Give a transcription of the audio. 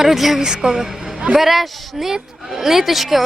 Для військових. Береш ниточки.